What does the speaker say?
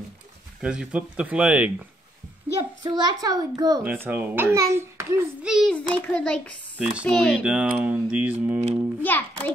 Because you flipped the flag. Yep, so that's how it goes. That's how it works. And then there's these, they could like spin. They slow you down, these move. Yeah, like.